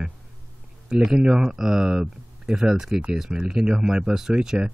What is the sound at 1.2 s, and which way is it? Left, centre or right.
Speech, centre.